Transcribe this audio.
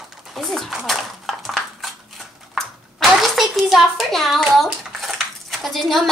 This is hard. I'll just take these off for now, though, because there's no